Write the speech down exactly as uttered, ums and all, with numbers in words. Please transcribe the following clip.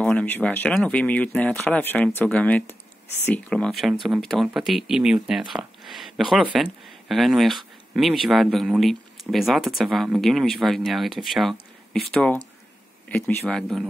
המשוואה שלנו, ואם יהיו תנאי התחלה אפשר למצוא גם את C, כלומר אפשר למצוא גם פתרון פרטי אם יהיו תנאי התחלה. בכל אופן, הראינו איך ממשוואת ברנולי, בעזרת הצבה, מגיעים למשוואה ליניארית ואפשר לפתור את משוואת ברנולי.